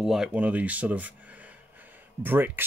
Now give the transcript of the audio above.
Like one of these sort of bricks.